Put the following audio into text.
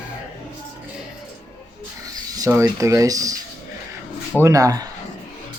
So ito guys. Una,